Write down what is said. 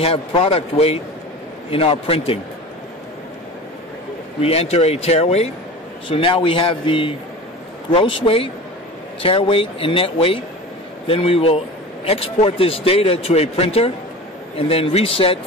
Have product weight in our printing. We enter a tare weight. So now we have the gross weight, tare weight, and net weight. Then we will export this data to a printer and then reset.